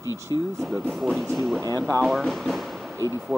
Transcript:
52s, the 42 amp hour, 84